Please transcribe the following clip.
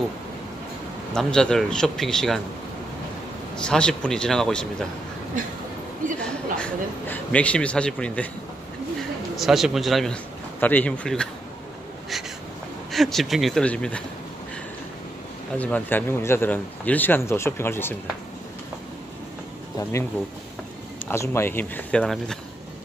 남자들 쇼핑 시간 40분이 지나가고 있습니다. 이제 밥 먹으러 안 맥심이 40분인데 40분 지나면 다리에 힘 풀리고 집중력이 떨어집니다. 하지만 대한민국 여자들은 10시간도 쇼핑할 수 있습니다. 대한민국 아줌마의 힘 대단합니다.